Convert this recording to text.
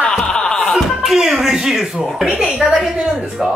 すっげえ嬉しいですわ。見ていただけてるんですか？